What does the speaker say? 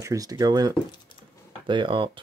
Batteries to go in it. They are